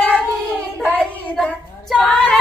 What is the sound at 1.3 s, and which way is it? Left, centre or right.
Child singing, centre.